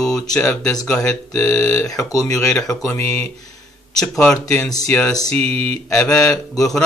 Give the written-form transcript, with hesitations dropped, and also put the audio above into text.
çi ev dezgahêt hikûmî û xeyrê hikûmî, çi partên siyasî, eve guhê xwe.